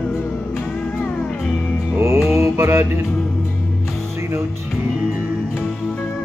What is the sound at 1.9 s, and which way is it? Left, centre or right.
Music, right.